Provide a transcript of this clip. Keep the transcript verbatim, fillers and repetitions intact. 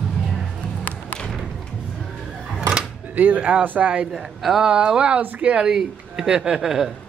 This outside. Oh wow, scary.